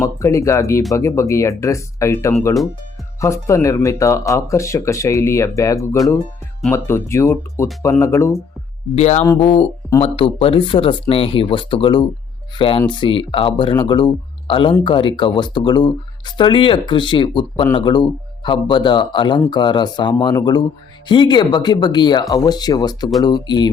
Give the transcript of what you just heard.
ಮಕ್ಕಳಿಗಾಗಿ ಬಗೆ ಬಗೆಯ ಡ್ರೆಸ್ ಐಟಂಗಳು, ಹಸ್ತನಿರ್ಮಿತ ಆಕರ್ಷಕ ಶೈಲಿಯ ಬ್ಯಾಗುಗಳು ಮತ್ತು ಜ್ಯೂಟ್ ಉತ್ಪನ್ನಗಳು, ಬ್ಯಾಂಬೂ ಮತ್ತು ಪರಿಸರ ಸ್ನೇಹಿ ವಸ್ತುಗಳು, ಫ್ಯಾನ್ಸಿ ಆಭರಣಗಳು, ಅಲಂಕಾರಿಕ ವಸ್ತುಗಳು, ಸ್ಥಳೀಯ ಕೃಷಿ ಉತ್ಪನ್ನಗಳು, ಹಬ್ಬದ ಅಲಂಕಾರ ಸಾಮಾನುಗಳು, ಹೀಗೆ ಬಗೆ ಬಗೆಯ ಅವಶ್ಯ ವಸ್ತುಗಳು ಈ.